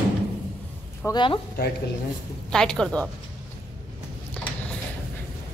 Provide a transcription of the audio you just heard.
हो गया ना, टाइट कर लेना इसको, टाइट कर दो आप।